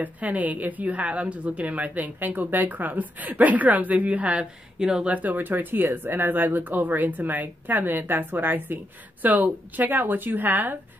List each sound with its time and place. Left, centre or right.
0.0 s a woman's voice: right
5.1 s speech: right